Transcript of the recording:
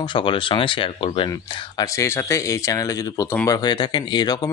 সকলের সঙ্গে শেয়ার করবেন। আর সেই সাথে এই চ্যানেলে যদি প্রথমবার হয়ে থাকেন, এরকম।